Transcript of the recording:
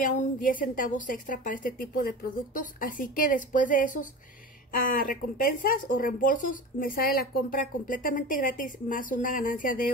Un 10 centavos extra para este tipo de productos. Así que después de esos recompensas o reembolsos, me sale la compra completamente gratis más una ganancia de